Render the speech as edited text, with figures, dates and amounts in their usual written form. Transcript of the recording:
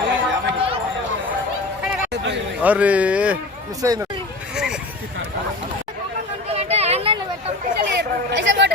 అరే, మిస్ అయింది. ఆన్లైన్లో పెడతాం, పైసలు. పైసలు.